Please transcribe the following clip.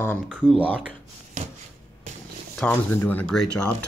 Tom Kulak. Tom's been doing a great job.